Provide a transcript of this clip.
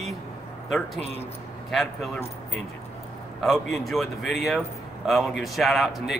G13 Caterpillar engine. I hope you enjoyed the video. I want to give a shout out to Nick.